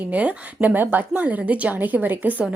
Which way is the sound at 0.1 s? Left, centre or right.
Right.